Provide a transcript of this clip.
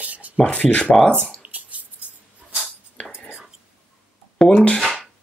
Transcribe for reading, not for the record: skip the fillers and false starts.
Macht viel Spaß. Und